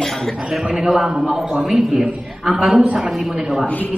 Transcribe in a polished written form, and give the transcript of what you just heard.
Parusa. Pero pag nagawa mo, makukuha mo yung gift. Ang parusa, pag hindi mo nagawa,